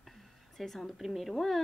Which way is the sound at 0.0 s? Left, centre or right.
Centre.